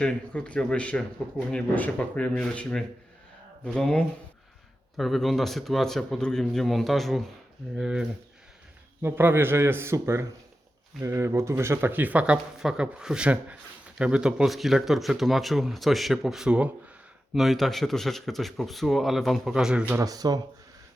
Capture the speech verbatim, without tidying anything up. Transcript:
Krótkie obejście po kuchni, bo już się pakujemy i lecimy do domu. Tak wygląda sytuacja po drugim dniu montażu. Yy, No prawie, że jest super, Yy, bo tu wyszedł taki fuck up, fuck up, kurczę, jakby to polski lektor przetłumaczył, coś się popsuło. No i tak się troszeczkę coś popsuło, ale Wam pokażę już zaraz co.